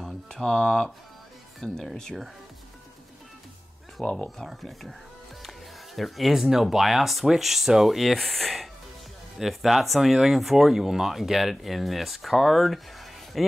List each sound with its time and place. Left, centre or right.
0.0 s a sound: centre
1.6 s speech: centre
4.2 s speech: centre
8.2 s speech: centre
9.4 s speech: centre